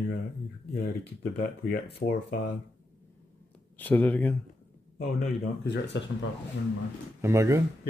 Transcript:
You got to keep the bet. We got 4 or 5. Say that again. Oh, no, you don't, because you're at session profit. Never mind. Am I good?